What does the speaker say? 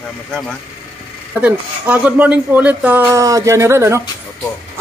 Sama-sama. Natin. Good morning po ulit, General, ano? Opo.